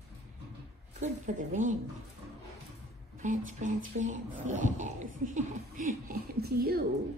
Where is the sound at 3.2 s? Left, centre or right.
Right.